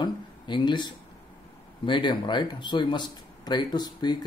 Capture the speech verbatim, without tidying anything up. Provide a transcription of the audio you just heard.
English medium, right? So you must try to speak.